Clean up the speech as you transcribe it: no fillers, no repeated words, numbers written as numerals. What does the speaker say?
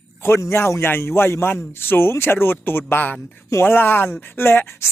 คนยาวใหญ่ไวมัน สูงชะลูดตูดบาน หัวล้าน และ